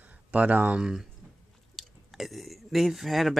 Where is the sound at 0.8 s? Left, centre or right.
Centre.